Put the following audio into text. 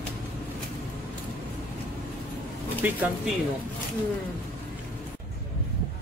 Piccantino.